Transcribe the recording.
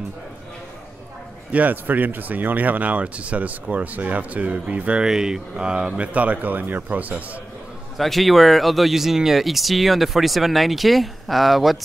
Yeah, it's pretty interesting. You only have an hour to set a score, so you have to be very methodical in your process. So actually, you were although using XTU on the 4790K.